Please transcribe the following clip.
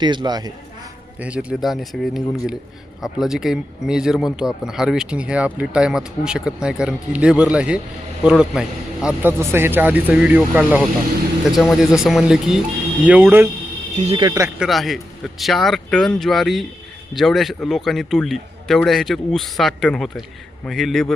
स्टेजला आहे. तर ह्याच्यातले दाणे सगळे निघून गेले. आपला जे काही मेजर म्हणतो आपण हार्वेस्टिंग, हे आपली टायमात होऊ शकत नाही, कारण की लेबरला हे परवडत नाही. आता जसं ह्याच्या आधीचा व्हिडिओ काढला होता, त्याच्यामध्ये जसं म्हणले की एवढं ती जी काही ट्रॅक्टर आहे, तर 4 टन ज्वारी जेवढ्या लोकांनी तोडली तेवढ्या ह्याच्यात ऊस 60 टन होत आहे. मग हे लेबर.